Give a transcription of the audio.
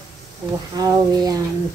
Waxaa weeyaan.